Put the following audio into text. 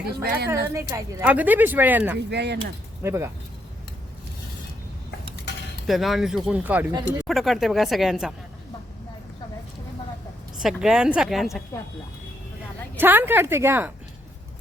मला कळलं नाही काय दिलं. अगदी पिशव्या यांना. हे बघा. त्यांना आणि चुकून काढून. फोटो काढते बघा सगळ्यांचा, सगळ्यांचा, सगळ्यांचा छान काढते घ्या.